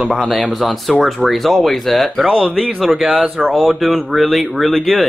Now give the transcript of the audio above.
Behind the Amazonsaurus where he's always at. But all of these little guys are all doing really, really good.